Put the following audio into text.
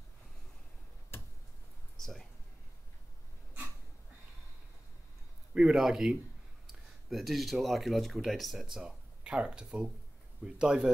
So, we would argue that digital archaeological datasets are characterful, with diverse